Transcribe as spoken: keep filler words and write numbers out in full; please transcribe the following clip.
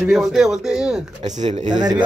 Voltea, voltea ya. Ese es el, ese es el